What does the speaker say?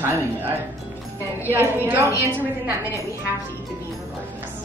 Timing it. All right. And if we don't answer within that minute, we have to eat the bean regardless.